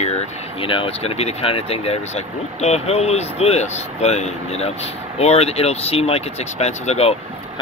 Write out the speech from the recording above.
You know, it's going to be the kind of thing that everybody's like, what the hell is this thing, you know? Or it'll seem like it's expensive. They'll go,